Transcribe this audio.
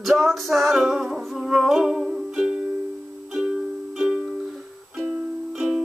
Dark side of the road.